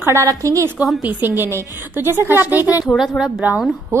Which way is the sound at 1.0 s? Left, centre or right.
Right.